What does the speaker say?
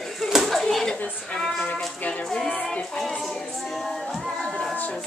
We do this every time we get together. We used to do, I used to do this. The dog shows.